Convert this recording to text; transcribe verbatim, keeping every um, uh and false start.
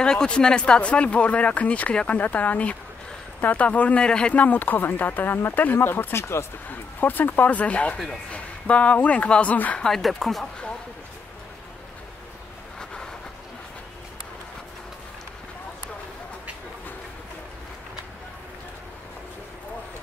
Տեղեկություններ է ստացվել, որ վերաքննիչ քրեական դատարանի դատավորները հետնամուտքով են դատարան մտել։ Հիմա փորձենք փորձենք պարզել։ Բա ուր ենք վազում այդ դեպքում։